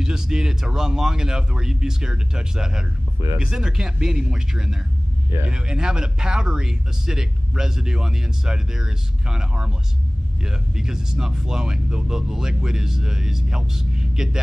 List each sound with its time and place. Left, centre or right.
0.0 s speech: centre